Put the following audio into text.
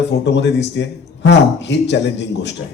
फोटोमध्ये दिसते, ही चॅलेंजिंग गोष्ट आहे.